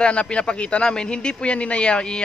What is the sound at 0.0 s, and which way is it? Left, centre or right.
Speech, left.